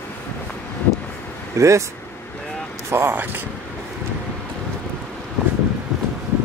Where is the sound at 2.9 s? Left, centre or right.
Right.